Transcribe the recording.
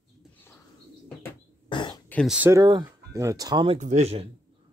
Consider an atomic vision.